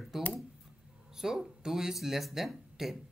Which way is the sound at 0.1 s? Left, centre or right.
Centre.